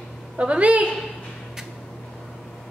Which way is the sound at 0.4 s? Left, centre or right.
Right.